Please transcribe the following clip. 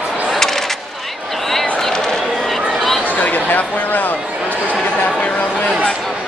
Just got to get halfway around. First person to get halfway around wins.